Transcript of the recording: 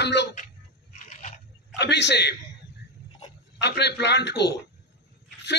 हम लोग अभी से अपने प्लांट को फिर।